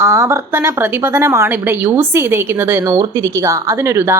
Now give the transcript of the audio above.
ആവർത്തന പ്രതിപതനമാണ് ഇവിടെ യൂസ് ചെയ്തേക്കുന്നത് എന്ന് ഓർത്തിരിക്കുക. അതിനൊരു